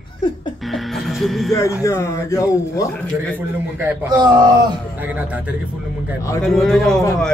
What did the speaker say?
Chomi tsa di nyake aowa. Ke re ke founele mong ka epa. Nna ke na data, re ke founele mong ka epa.